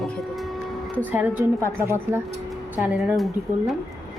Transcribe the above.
খেতে। তো স্যারের জন্য পাতলা পাতলা চালের একটা রুটি করলাম।